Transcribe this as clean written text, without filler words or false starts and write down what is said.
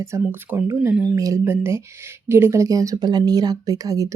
ಕೆಲಸ ಮುಗಿಸ್ಕೊಂಡು ನಾನು ಮೇಲೆ ಬಂದೆ. ಗಿಡಗಳಿಗೆ ಒಂದು ಸ್ವಲ್ಪ ಎಲ್ಲ ನೀರು ಹಾಕಬೇಕಾಗಿತ್ತು.